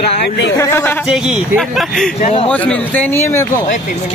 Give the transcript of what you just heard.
देख रहे हो बच्चे की। फिर मोमोज मिलते नहीं है मेरे को।